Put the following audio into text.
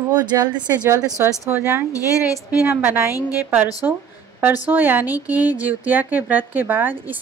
वो जल्द से जल्द स्वस्थ हो जाएं। ये रेसिपी हम बनाएंगे परसों, परसों यानी कि जिउतिया के व्रत के बाद।